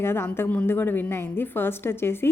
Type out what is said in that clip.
కాదు, అంతకు ముందు కూడా విన్ అయింది. ఫస్ట్ వచ్చేసి.